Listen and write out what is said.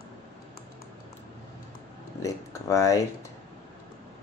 Required.